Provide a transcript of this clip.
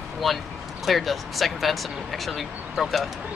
One cleared the second fence and actually broke the